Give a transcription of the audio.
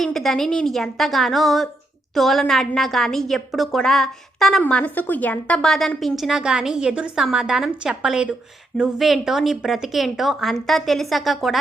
ఇంటిదని నేను ఎంతగానో తోలనాడినా కానీ ఎప్పుడు కూడా తన మనసుకు ఎంత బాధ అనిపించినా కానీ ఎదురు సమాధానం చెప్పలేదు. నువ్వేంటో నీ బ్రతికేంటో అంతా తెలిసాక కూడా.